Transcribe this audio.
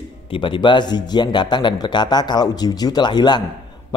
Tiba-tiba Zijiang datang dan berkata kalau Jiu Jiu telah hilang.